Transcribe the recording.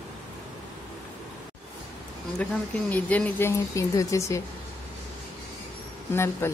ଦେଖନ୍ତୁ କି ନିଜେ ନିଜେ ହିଁ ପିନ୍ଧୁଛି ସିଏ ନେଲ୍।